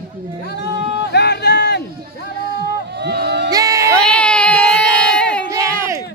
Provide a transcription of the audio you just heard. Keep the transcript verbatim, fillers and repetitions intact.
Jordan. Yeah!